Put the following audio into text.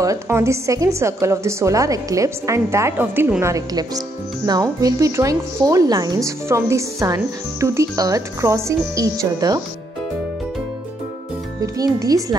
Earth on the second circle of the solar eclipse and that of the lunar eclipse. Now we'll be drawing four lines from the sun to the earth crossing each other. Between these